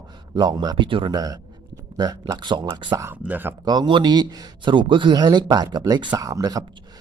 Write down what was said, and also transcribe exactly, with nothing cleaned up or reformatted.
ลองมาพิจารณา นะหลัก สอง หลัก สาม นะครับ ก็งวดนี้สรุปก็คือให้เลข แปด กับเลข สาม นะครับ